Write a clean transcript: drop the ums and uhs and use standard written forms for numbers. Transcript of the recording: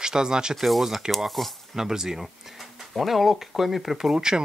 Šta znače te oznake ovako na brzinu? One olovke koje mi preporučujemo